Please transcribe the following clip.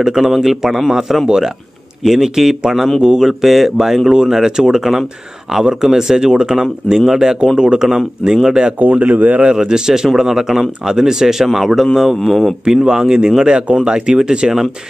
എടുക്കണമെങ്കിൽ പണം മാത്രം പോരാ. എനിക്ക് ഈ പണം ഗൂഗിൾ പേ ബാംഗ്ലൂരിന് അയച്ചു കൊടുക്കണം, അവർക്ക് മെസ്സേജ് കൊടുക്കണം, നിങ്ങളുടെ അക്കൗണ്ട് കൊടുക്കണം, നിങ്ങളുടെ അക്കൗണ്ടിൽ വേറെ രജിസ്ട്രേഷൻ ഇവിടെ നടക്കണം, അതിനുശേഷം അവിടെ നിന്ന് പിൻവാങ്ങി നിങ്ങളുടെ അക്കൗണ്ട് ആക്ടിവേറ്റ് ചെയ്യണം.